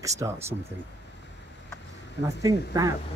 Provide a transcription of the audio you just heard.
Start something. And I think that